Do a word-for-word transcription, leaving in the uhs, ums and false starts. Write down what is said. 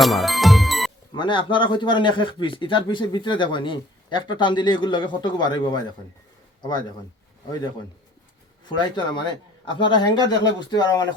মানে আপনারা কইতে পারেন এক এক পিস, এটার পিসের ভিতরে দেখেন, একটা টান দিলে এগুলো লগে কতটুকু বাড়াইব। ভাই দেখেন, ভাই দেখেন, ওই দেখেন, ফুরাইতো না। মানে আপনারা হ্যাঙ্গার দেখলে বুঝতে পারবো মানে।